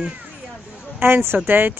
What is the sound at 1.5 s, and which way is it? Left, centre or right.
Speech, right.